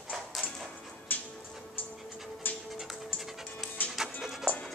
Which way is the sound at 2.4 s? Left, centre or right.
Left.